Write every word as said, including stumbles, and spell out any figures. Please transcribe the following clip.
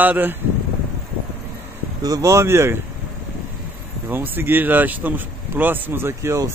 Tudo bom, amiga? E vamos seguir, já estamos próximos aqui ao